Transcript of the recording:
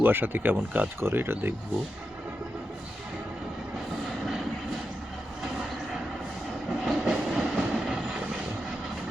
কুয়াশাতে কেমন কাজ করে এটা দেখব।